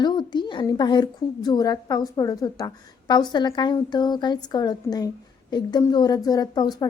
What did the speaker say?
होती आणि बाहेर खूप जोरात पाऊस पडत होता. पावसाला काय होतं काहीच कळत नाही. एकदम जोरात जोरात पाऊस.